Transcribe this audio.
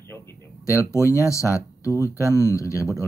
Teleponnya satu kan direbut.